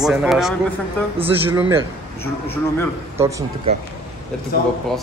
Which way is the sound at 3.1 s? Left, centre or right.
Centre.